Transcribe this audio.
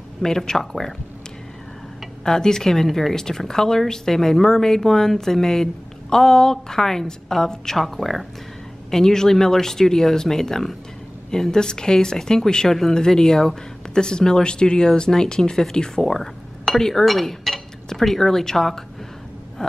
Made of chalkware. These came in various different colors. They made mermaid ones. They made all kinds of chalkware. And usually Miller Studios made them. In this case, I think we showed it in the video, but this is Miller Studios 1954. Pretty early. It's a pretty early chalk.